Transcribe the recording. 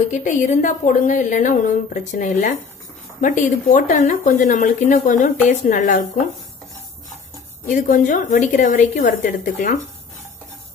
உங்ககிட்ட இருந்தால் போடுங்க, இல்லைன்னா ஒன்றும் பிரச்சனை இல்லை. பட் இது போட்டோன்னா கொஞ்சம் நம்மளுக்கு இன்னும் கொஞ்சம் டேஸ்ட் நல்லாயிருக்கும். இது கொஞ்சம் வெடிக்கிற வரைக்கும் வறுத்து எடுத்துக்கலாம்.